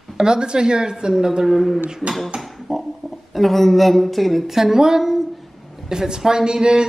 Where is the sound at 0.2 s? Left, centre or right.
Right.